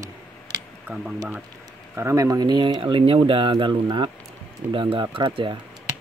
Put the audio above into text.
Gampang banget. Karena memang ini limnya udah agak lunak, udah nggak kerat ya.